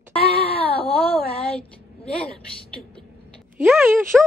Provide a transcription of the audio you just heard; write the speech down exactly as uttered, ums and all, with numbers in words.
Wow, alright. Man, I'm stupid. Yeah, you sure.